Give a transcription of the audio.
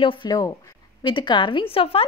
Flow with carvings of.